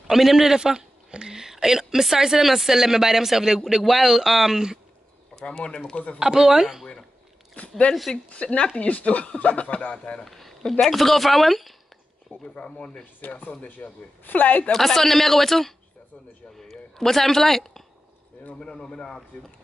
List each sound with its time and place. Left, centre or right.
0.1 s speech: centre
0.7 s a woman's voice: right; by 4.6 s centre
5.3 s a sound: left
6.1 s speech: right
7.6 s a sound: left
8.3 s speech: left
10.2 s speech: centre
12.3 s speech: left
13.2 s speech: left
14.2 s speech: left
14.7 s speech: centre
16.7 s a woman's voice: centre
18.6 s speech: left